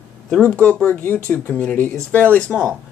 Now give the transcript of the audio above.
The Rube Goldberg YouTube community is fairly small.